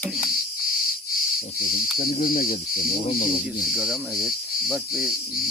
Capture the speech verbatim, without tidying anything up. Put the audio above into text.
Seni görmeye geldik sen. Bu ikinci sigaram, evet. Bak ve.